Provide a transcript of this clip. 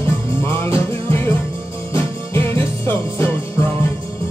My love is real, and it's so, so strong.